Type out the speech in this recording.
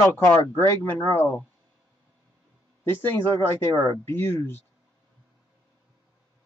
Card, Greg Monroe. These things look like they were abused.